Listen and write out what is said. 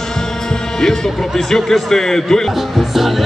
Y esto propició que este duelo.